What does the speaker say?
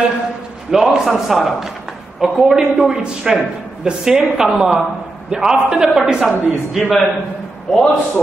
Long samsara, according to its strength, the same karma, after the patisandhi is given, also.